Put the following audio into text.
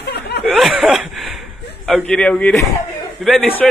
I'm kidding, I'm kidding. Did I destroy